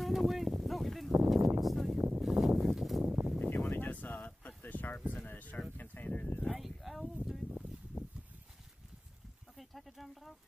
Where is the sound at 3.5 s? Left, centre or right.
Left.